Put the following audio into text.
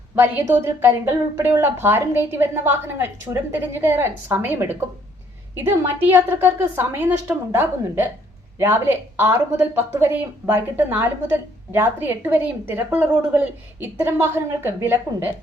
വലിയ തോതിൽ കരിങ്കൽ ഉൾപ്പെടെയുള്ള ഭാരം കയറ്റി വരുന്ന വാഹനങ്ങൾ ചുരം തിരഞ്ഞു കയറാൻ സമയമെടുക്കും. ഇത് മറ്റ് യാത്രക്കാർക്ക് സമയനഷ്ടം ഉണ്ടാകുന്നുണ്ട്. രാവിലെ 6 മുതൽ 10 വരെയും വൈകിട്ട് 4 മുതൽ രാത്രി 8 വരെയും തിരക്കുള്ള റോഡുകളിൽ ഇത്തരം വാഹനങ്ങൾക്ക് വിലക്കുണ്ട്.